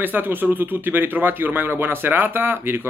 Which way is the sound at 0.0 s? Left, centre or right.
Right.